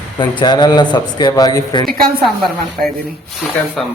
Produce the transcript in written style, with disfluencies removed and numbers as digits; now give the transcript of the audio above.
ನನ್ನ ಚಾನಲ್ನ ಸಬ್ಸ್ಕ್ರೈಬ್ ಆಗಿ ಫ್ರೆಂಡ್. ಚಿಕನ್ ಸಾಂಬಾರ್ ಮಾಡ್ತಾ ಇದ್ದೀನಿ. ಚಿಕನ್ ಸಾಂಬಾರ್.